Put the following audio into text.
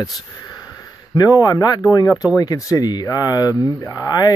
No, I'm not going up to Lincoln City. I